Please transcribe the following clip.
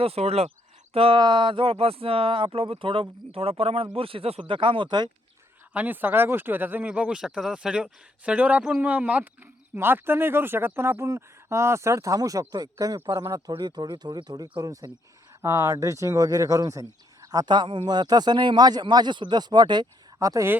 सोडलं तर जवळपास आपलं थोडं थोडं प्रमाणात बुरशीचं सुद्धा काम होतं आहे आणि सगळ्या गोष्टी होत्या. तुम्ही बघू शकता, आता सडीवर आपण मात मात तर नाही करू शकत, पण आपण सड थांबू शकतो आहे कमी प्रमाणात, थोडी थोडी थोडी थोडी करून सनी, ड्रिचिंग वगैरे करून सनी. आता तसं नाही, माझे सुद्धा स्पॉट आहे आता हे.